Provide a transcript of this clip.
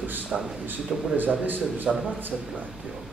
Stane, jestli to bude za 10, za 20 let, jo.